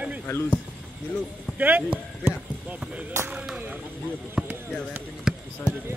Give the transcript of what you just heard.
I lose. You lose. Where? Here. Yeah, where finish? Decided.